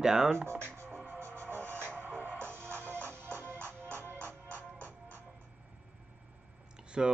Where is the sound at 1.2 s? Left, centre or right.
Right.